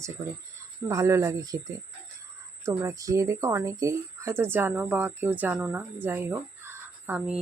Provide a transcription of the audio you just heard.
করে ভালো লাগে খেতে। তোমরা খেয়ে দেখো, অনেকেই হয়তো জানো বা কেউ জানো না, যাই হোক আমি।